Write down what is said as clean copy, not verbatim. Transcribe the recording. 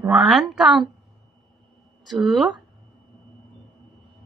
1, count. 2.